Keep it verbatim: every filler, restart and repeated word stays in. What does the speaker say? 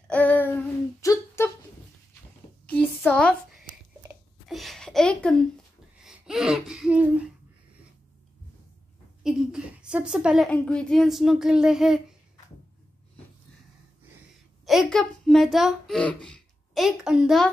जुत्त की साफ एक सबसे पहले इंग्रेडिएंट्स निकले हैं। एक कप मैदा, एक अंडा।